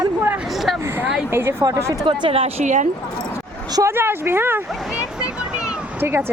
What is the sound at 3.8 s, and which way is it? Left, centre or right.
Speech, right.